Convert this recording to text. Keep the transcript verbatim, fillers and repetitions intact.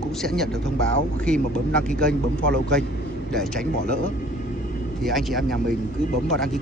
Cũng sẽ nhận được thông báo khi mà bấm đăng ký kênh, bấm follow kênh để tránh bỏ lỡ. Thì anh chị em nhà mình cứ bấm vào đăng ký.